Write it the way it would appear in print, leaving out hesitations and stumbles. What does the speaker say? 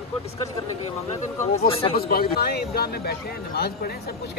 को डिस्कस करने के मामला तो उनको वो सब्ज बाग आए, ईदगाह में बैठे हैं, नमाज पढ़ें, सब कुछ।